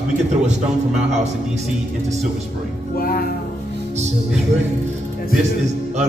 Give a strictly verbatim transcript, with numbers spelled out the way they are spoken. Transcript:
We can throw a stone from our house in D C into Silver Spring. Wow. Silver Spring. This is